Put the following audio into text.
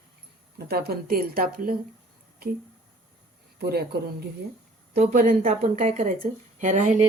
आता आपण तेल तापलं की पुऱ्या करून घेऊया. तोपर्यंत आपण काय करायचं, ह्या राहिले.